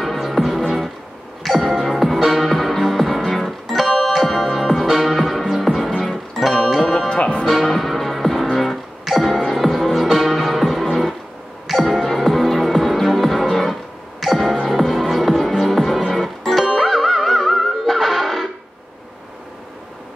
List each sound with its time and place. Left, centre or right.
0.0 s music: centre
7.1 s music: left
7.4 s music: centre